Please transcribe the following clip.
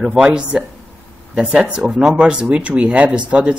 Revise the sets of numbers which we have studied.